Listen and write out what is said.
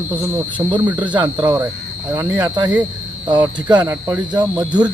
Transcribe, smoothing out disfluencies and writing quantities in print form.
पासून 100 मीटरच्या अंतरावर आहे आणि आता हे ठिकाण आटपाडीच्या मध्यवर्ती.